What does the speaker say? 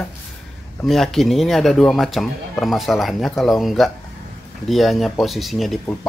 Meyakini ini ada dua macam permasalahannya. Kalau enggak dianya posisinya di full.